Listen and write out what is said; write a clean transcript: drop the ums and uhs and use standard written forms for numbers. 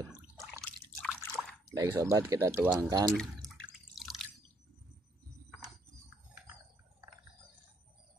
Baik sobat, kita tuangkan.